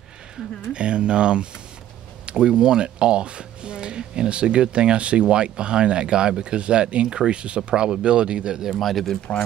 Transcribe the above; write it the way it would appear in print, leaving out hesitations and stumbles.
And we want it off. Right. And it's a good thing I see white behind that guy, because that increases the probability that there might have been